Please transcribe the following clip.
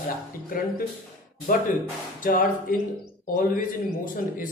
Electric current, but charge in always in motion is.